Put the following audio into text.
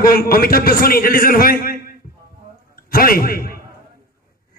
Amitabh Bachchan intelligent হয়? হয়।